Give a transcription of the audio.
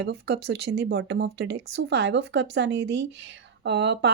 Of cups వచ్చింది bottom of the deck. So, five of cups అనేది